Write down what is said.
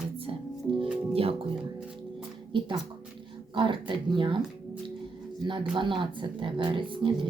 За це. Дякую. І так, карта дня на 12 вересня.